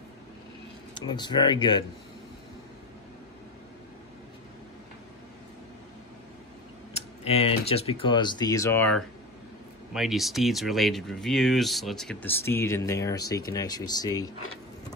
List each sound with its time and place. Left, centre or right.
0.9 s speech: centre
6.9 s speech: left